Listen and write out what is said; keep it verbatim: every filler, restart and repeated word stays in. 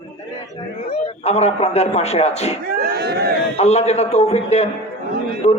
আমরা আপনাদের পাশে আছি। আল্লাহ যেন তৌফিক দেন।